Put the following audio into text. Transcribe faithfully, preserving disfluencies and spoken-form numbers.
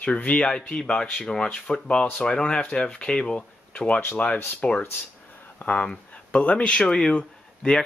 Through V I P Box, you can watch football, so I don't have to have cable to watch live sports. Um, but let me show you the